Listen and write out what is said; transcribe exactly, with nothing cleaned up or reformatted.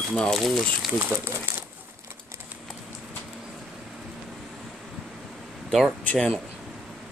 Novel, let's just put it that way. Dark Channel.